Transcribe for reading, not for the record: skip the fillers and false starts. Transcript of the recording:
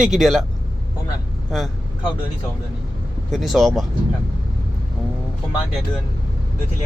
นี่กี่เดือนแล้ว ผมนะ อ่า เข้าเดือนที่2เดือนนี้ เดือนที่สองป่ะ ครับ อ๋อ ผมมาตั้งแต่เดือนที่แล้ว